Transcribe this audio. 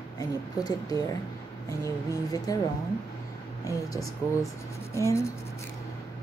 And you put it there and you weave it around and it just goes in.